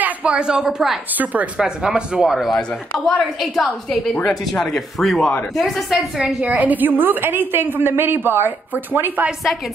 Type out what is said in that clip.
Snack bar is overpriced. Super expensive. How much is the water, Liza? A water is $8, David. We're going to teach you how to get free water. There's a sensor in here, and if you move anything from the mini bar for 25 seconds,